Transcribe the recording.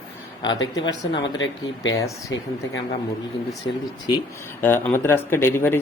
দেখতে পাচ্ছেন আমাদের একটি ব্যাচ, সেখান থেকে আমরা মুরগি কিন্তু সেল দিচ্ছি। আমাদের আজকে ডেলিভারি।